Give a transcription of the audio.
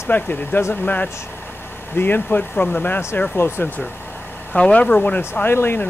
Expected. It doesn't match the input from the mass airflow sensor. However, when it's idling and